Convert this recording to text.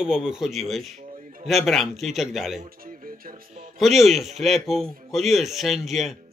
Wychodziłeś za bramki i tak dalej. Chodziłeś do sklepu, chodziłeś wszędzie.